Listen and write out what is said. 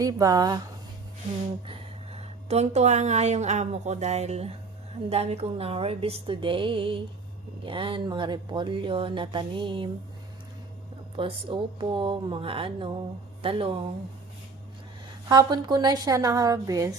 Diba? Tuwang-tuwa nga yung amo ko dahil ang dami kong na-harvest today. Yan, mga repolyo na tanim. Tapos upo, mga ano, talong. Hapon ko na siya na-harvest.